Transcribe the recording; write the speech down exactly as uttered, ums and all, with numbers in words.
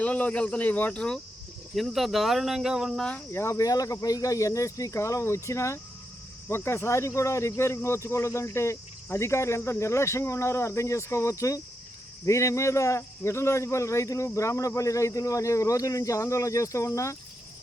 ఇళ్లలోకి వెళ్తున్నాయి వాటరు. ఇంత దారుణంగా ఉన్న యాభై ఏళ్ళకు పైగా ఎన్ఎస్పి కాలం వచ్చినా ఒక్కసారి కూడా రిపేర్కి నోచుకోలేదంటే అధికారులు ఎంత నిర్లక్ష్యంగా ఉన్నారో అర్థం చేసుకోవచ్చు. దీని మీద విఠంరాజుపల్లి రైతులు, బ్రాహ్మణపల్లి రైతులు అనేక రోజుల నుంచి ఆందోళన చేస్తూ ఉన్నా.